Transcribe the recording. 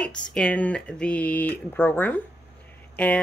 In the grow room. And